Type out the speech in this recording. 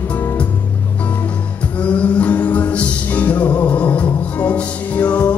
麗しの星よ。